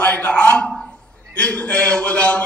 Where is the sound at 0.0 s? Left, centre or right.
Left.